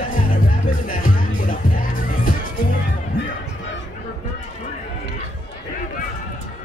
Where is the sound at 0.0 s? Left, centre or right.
Left.